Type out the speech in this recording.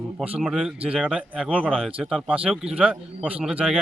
পর্ষদ মাঠের যে জায়গাটা একর করা হয়েছে তার পাশেও কিছুটা পর্ষদ মাঠের জায়গা।